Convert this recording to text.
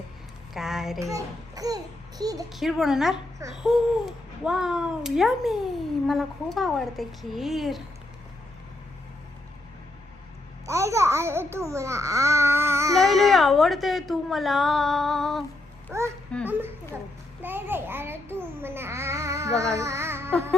काय रे? खीर बनवणार? हो, वाव, यमी. मला खूप आवडते खीर. लय लय आवडते तू मला. बघा.